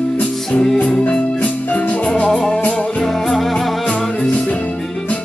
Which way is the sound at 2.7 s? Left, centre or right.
Left.